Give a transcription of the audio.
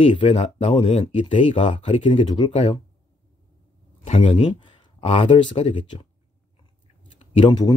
에 나오는 이 they가 가리키는 게 누굴까요? 당연히 others가 되겠죠. 이런 부분.